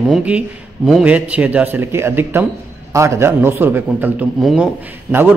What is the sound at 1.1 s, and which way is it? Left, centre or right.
A man's voice, right.